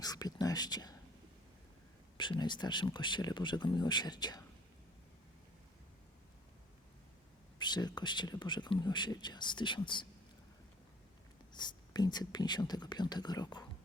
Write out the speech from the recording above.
15 przy najstarszym kościele Bożego Miłosierdzia. Przy kościele Bożego Miłosierdzia z 1555 roku.